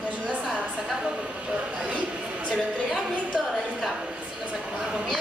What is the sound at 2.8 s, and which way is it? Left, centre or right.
Speech, right.